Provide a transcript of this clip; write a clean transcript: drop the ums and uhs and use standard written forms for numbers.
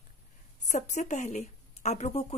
सबसे पहले आप लोगों को